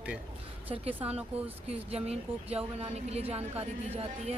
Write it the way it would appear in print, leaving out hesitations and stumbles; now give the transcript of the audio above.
Sir, किसानों को उसकी ज़मीन को उपजाऊ बनाने के लिए जानकारी दी जाती है।